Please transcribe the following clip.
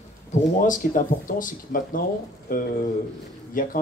Pour moi, ce qui est important, c'est que maintenant, il y a quand